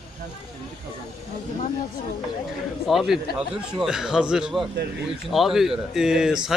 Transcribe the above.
O zaman hazır olacak. Abi Hazır şu anda. Hazır. Bak, bu ikinci Abi tencere.